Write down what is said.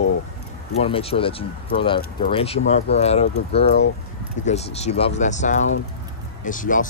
You want to make sure that you throw that duration marker at her, good girl, because she loves that sound. And she also